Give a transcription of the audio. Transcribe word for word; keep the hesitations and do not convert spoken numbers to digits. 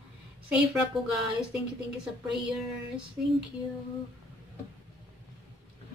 Safe ra ko, guys. Thank you, thank you sa prayers. Thank you.